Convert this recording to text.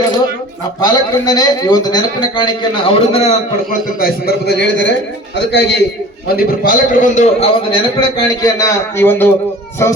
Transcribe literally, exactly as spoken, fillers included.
ನಾ ಪಾಲಕರಿಂದನೇ ಈ ಒಂದು ನೆನಪಿನ ಕಾಣಿಕೆಯನ್ನ ಅವರಿಂದನೇ ನಾನು ಪಡ್ಕೊಳ್ತಂತ ಈ ಸಂದರ್ಭದಲ್ಲಿ ಹೇಳಿದ್ದಾರೆ. ಅದಕ್ಕಾಗಿ ಒಂದಿಬ್ರು ಪಾಲಕರು ಬಂದು ಆ ಒಂದು ನೆನಪಿನ ಕಾಣಿಕೆಯನ್ನ ಈ ಒಂದು ಸಂಸ್ಥೆ.